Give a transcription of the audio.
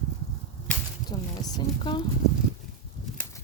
Тонесенька.